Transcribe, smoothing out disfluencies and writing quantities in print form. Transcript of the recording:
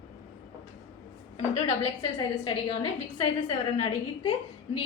M to XXL sizes రెడీగా ఉన్నాయి. Big sizes ఎవరైనా అడిగితే.